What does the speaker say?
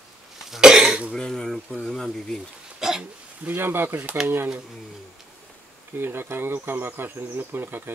Bre no pun mambi vind. Bu yamba kase ka nyane. Ki nda ka nge kamba kase ni pun kake.